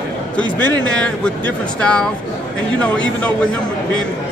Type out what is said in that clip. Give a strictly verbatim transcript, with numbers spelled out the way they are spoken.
So he's been in there with different styles, and you know, even though with him being